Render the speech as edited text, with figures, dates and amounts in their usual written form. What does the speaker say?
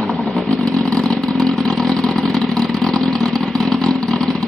(no speech)